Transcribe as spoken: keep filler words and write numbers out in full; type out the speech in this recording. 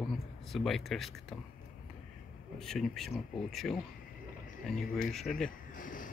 Забайкальск там. Вот сегодня письмо получил. Они выезжали.